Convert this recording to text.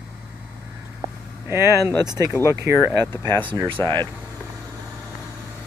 And let's take a look here at the passenger side.